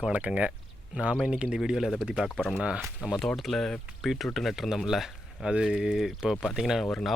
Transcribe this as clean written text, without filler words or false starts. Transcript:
வணக்கங்க. நாம் இன்றைக்கி இந்த வீடியோவில் எதை பற்றி பார்க்க போகிறோம்னா, நம்ம தோட்டத்தில் பீட்ரூட்டு நட்டிருந்தோம்ல, அது இப்போ பார்த்திங்கன்னா ஒரு